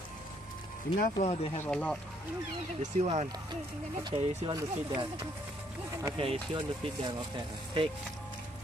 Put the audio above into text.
Enough, they have a lot. You see one? Okay, you see one to feed them. Okay, you see one to feed them. Okay, take.